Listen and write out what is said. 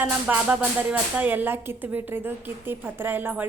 ನಮ್ಮ ಬಾಬಾ ಬಂದಾರ ಇವತ್ತ, ಎಲ್ಲ ಕಿತ್ತು ಬಿಟ್ರಿ. ಇದು ಕಿತ್ತಿ ಪತ್ರ ಎಲ್ಲ ಹೊಳ್ಳಿ.